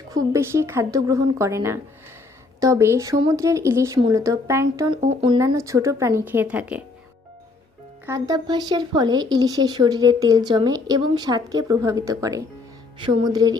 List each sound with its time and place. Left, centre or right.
0.1 s speech: centre
4.9 s speech: right; by 6.8 s centre
8.0 s speech: centre